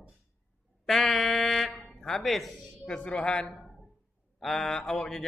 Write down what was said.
Tet. Habis keseluruhan awak punya.